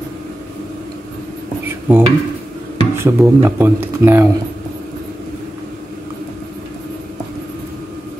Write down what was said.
Số 4 là Pontic Now.